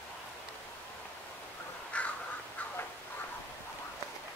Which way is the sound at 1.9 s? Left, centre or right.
Centre.